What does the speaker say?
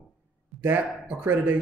That accreditation.